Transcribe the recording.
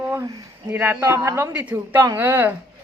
นี่ล่ะต่อพัดลมที่ถูกต้องเออ